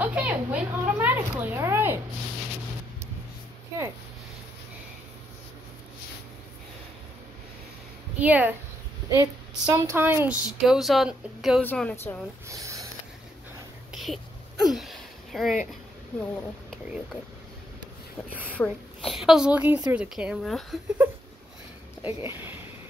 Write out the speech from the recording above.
Okay, it went automatically. Alright. Okay. Yeah, it sometimes goes on its own. Okay. Alright. A little karaoke. Frick. I was looking through the camera. Okay.